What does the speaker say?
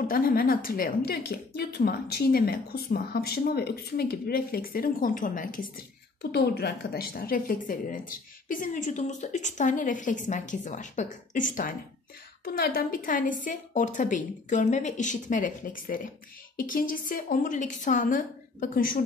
Buradan hemen hatırlayalım. Diyor ki yutma, çiğneme, kusma, hapşırma ve öksürme gibi reflekslerin kontrol merkezidir. Bu doğrudur arkadaşlar. Refleksleri yönetir. Bizim vücudumuzda 3 tane refleks merkezi var. Bakın 3 tane. Bunlardan bir tanesi orta beyin, görme ve işitme refleksleri. İkincisi omurilik soğanı. Bakın şurada.